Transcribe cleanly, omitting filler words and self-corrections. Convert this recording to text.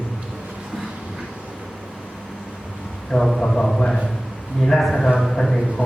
โยมก็บอกว่ามีราษฎรคนหนึ่ง